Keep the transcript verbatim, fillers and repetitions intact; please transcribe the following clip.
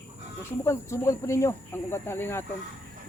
So, subukan, subukan po ninyo ang ugat ng alingatong.